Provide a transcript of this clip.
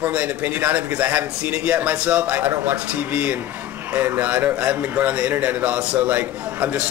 Formulate an opinion on it because I haven't seen it yet myself. I don't watch TV and I haven't been going on the internet at all. So like I'm just.